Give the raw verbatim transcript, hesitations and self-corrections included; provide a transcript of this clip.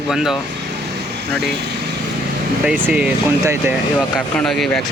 ಬಂದು ನೋಡಿ, ಡೈಸಿ ಕುಂತೈತೆ. ಇವಾಗ ಕರ್ಕೊಂಡೋಗಿ ವ್ಯಾಕ್ಸಿನ್.